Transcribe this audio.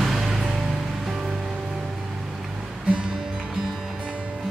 (no speech)